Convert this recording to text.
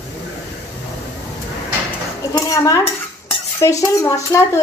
এখানে আমার স্পেশাল মশলা।